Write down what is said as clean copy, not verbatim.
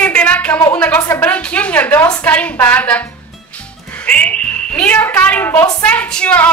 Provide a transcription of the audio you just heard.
Sentei na cama, o negócio é branquinho, minha, deu umas carimbadas. Minha, carimbou certinho.